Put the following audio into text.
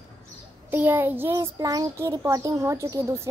तो ये इस प्लांट की रिपोर्टिंग हो चुकी है दूसरे।